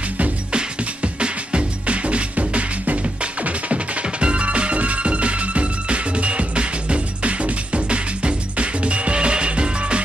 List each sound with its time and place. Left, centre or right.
0.5 s music: right